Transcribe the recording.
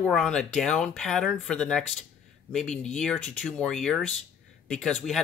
We're on a down pattern for the next maybe year to 2 more years because we had